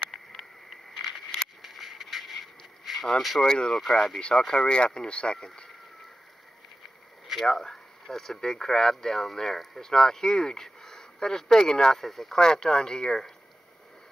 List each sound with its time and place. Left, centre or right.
0.1 s bee: centre
1.6 s scrape: centre
3.2 s speech: centre
3.4 s speech: centre
3.7 s speech: centre
4.2 s speech: centre
7.3 s speech: centre